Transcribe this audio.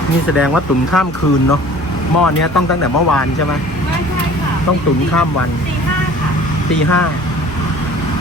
นี่แสดงว่าตุ๋นข้ามคืนเนาะหม้อเนี้ยต้องตั้งแต่เมื่อวานใช่ไหม ไม่ใช่ค่ะ ต้องตุ๋นข้ามวัน ตี 5ค่ะ ตี 5